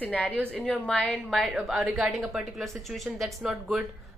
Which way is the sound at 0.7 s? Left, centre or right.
Centre.